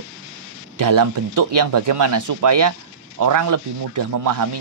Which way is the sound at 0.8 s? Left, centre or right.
Right.